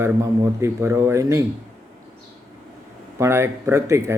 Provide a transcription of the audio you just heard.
મોતી પરોવાય નહીં, પણ આ એક પ્રતીક.